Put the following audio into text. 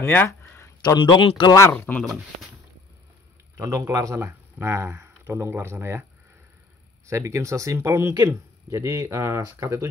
Condong kelar teman-teman. Condong kelar sana. Nah, condong kelar sana ya. Saya bikin sesimpel mungkin. Jadi sekat itu.